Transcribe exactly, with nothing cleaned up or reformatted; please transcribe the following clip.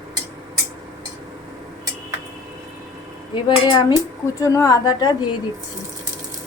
এবারে আমি কুচনো আদাটা দিয়ে দিচ্ছি।